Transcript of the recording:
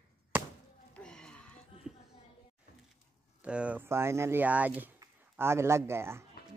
तो फाइनली आज आग लग गया।